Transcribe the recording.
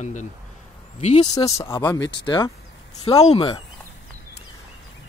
Wie ist es aber mit der Pflaume?